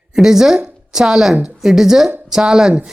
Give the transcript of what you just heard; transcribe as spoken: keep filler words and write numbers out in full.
It is a challenge. It is a challenge.